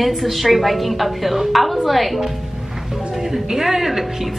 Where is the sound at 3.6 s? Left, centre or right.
Centre.